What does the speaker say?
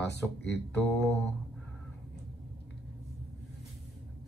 Masuk itu.